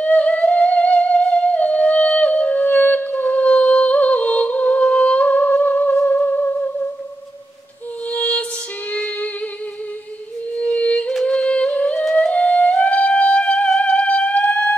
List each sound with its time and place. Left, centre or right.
0.0 s music: left
8.1 s music: left
10.6 s a sound: left
11.2 s singing: left
12.2 s music: left